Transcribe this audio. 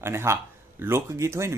અને હા, લોકગીત હોય ને.